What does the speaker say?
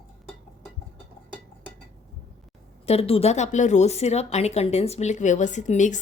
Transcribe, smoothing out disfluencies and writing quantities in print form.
तर दुधात आपलं रोज सिरप आणि कंडेन्स मिल्क व्यवस्थित मिक्स.